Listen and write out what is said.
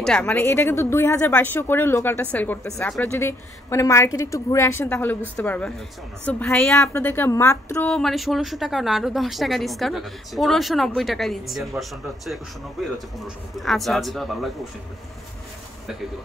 এটা মানে এটা কিন্তু 2000-2200 করে লোকালটা সেল করতেছে। আপনারা যদি মানে মার্কেটে একটু ঘুরে আসেন তাহলে বুঝতে পারবেন। সো ভাইয়া আপনাদেরকে মাত্র মানে 1600 টাকা না, আরো 10 টাকা ডিসকাউন্ট, 1590 টাকায় দিচ্ছে। ইন্ডিয়ান ভার্সনটা হচ্ছে 2190, এটা হচ্ছে 1590। আচ্ছা, যার যেটা ভালো লাগবে অবশ্যই নেবেন। দেখিয়ে দেবো।